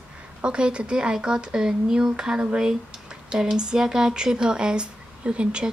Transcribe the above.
Okay, today I got a new colorway, Balenciaga Triple S. You can check.